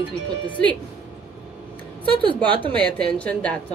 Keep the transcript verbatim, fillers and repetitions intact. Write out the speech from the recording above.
To be put to sleep. So it was brought to my attention that